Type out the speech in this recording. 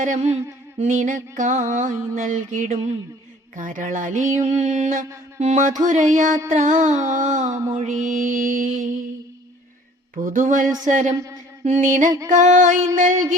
നിനക്കായി നൽകിടും കരളലിയുന്ന മധുരയാത്രാമൊഴി. പുതുവത്സരം നിനക്കായി നൽകി.